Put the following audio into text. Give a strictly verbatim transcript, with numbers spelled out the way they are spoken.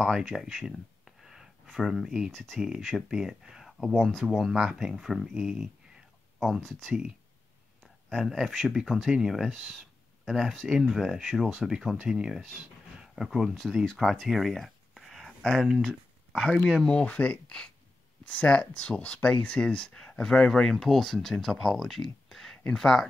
Bijection from E to T. It should be a one-to-one mapping from E onto T. And F should be continuous, and F's inverse should also be continuous according to these criteria. And homeomorphic sets or spaces are very, very important in topology. In fact,